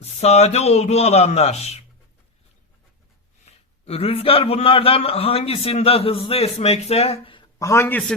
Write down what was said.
Sade olduğu alanlar. Rüzgar bunlardan hangisinde hızlı esmekte, hangisinde